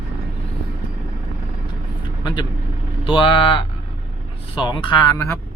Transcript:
มันจะ ตัว สองคานนะครับ